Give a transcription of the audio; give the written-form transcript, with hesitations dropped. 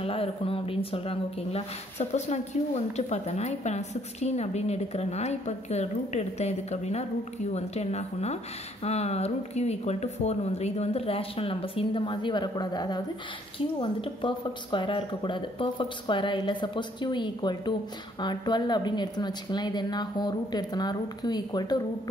இருக்கணும் அப்படின்னு சொல்கிறாங்க, ஓகேங்களா? சப்போஸ் நான் q வந்துட்டு பார்த்தேன்னா, இப்போ நான் 16 அப்படின்னு எடுக்கிறேன்னா, இப்போ ரூட் எடுத்தேன் எதுக்கு அப்படின்னா, ரூட் q வந்துட்டு என்ன ஆகும்னா root q equal to 4னு வந்துடும். இது வந்து ரேஷ்னல் நம்பர்ஸ். இந்த மாதிரி வரக்கூடாது. அதாவது q வந்துட்டு பர்ஃபெக்ட் ஸ்கொயராக இருக்கக்கூடாது. பர்ஃபெக்ட் ஸ்கொயராக இல்லை, suppose q equal to 12 அப்படின்னு எடுத்துன்னு வச்சுக்கலாம். இது என்ன ஆகும்? ரூட் எடுத்தோன்னா root q equal to root.